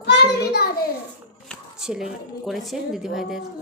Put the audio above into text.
সুন্দর ছেলে করেছে দিদিভাইদের।